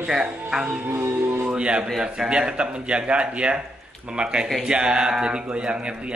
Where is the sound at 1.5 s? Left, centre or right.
Centre.